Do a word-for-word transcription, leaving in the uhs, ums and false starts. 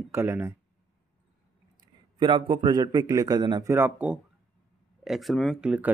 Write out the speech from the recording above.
कर लेना है। फिर आपको प्रोजेक्ट पे क्लिक कर देना है। फिर आपको एक्सेल में क्लिक कर।